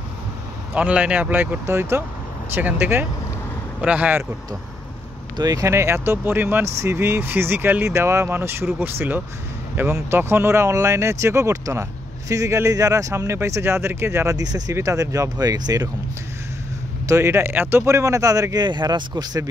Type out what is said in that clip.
অনলাইনে অ্যাপ্লাই করতে হইতো, সেখান থেকে ওরা হায়ার করতো। তো এখানে এত পরিমাণ সিভি ফিজিক্যালি দেওয়া মানুষ শুরু করছিল, এবং তখন ওরা অনলাইনে চেকও করতো না, ফিজিক্যালি যারা সামনে পাইছে, যাদেরকে যারা দিছে সিভি তাদের জব হয়ে গেছে এরকম। তো এটা এত পরিমাণে তাদেরকে হ্যারাস করছে।